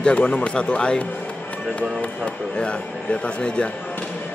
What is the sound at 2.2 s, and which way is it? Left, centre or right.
A man's voice, left.